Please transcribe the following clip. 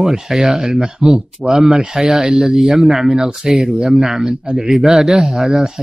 هو الحياء المحمود. وأما الحياء الذي يمنع من الخير ويمنع من العبادة هذا.